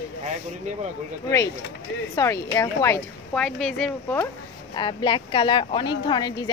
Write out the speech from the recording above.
Red, sorry, white বেজের উপর black colour, অনেক ধরনের ডিজাইন।